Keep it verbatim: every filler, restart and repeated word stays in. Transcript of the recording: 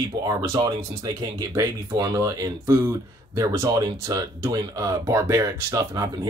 People are resulting, since they can't get baby formula and food, they're resulting to doing uh, barbaric stuff. And I've been